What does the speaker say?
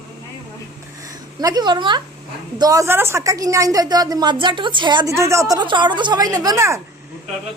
নাকি বড়মা? 10,000 শাখা কিনে আনতে হইতো, মাঝে একটা ছায়া দিতে হইতো, অতটা চড় তো সবাই নেবে না। গোটাটা।